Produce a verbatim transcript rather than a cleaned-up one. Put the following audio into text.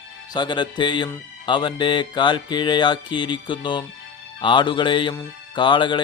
സകലത്തെയും അവന്റെ കാൽ കീഴെയാക്കിയിരിക്കുന്നു. ആടുകളെയും കാളകളെയും.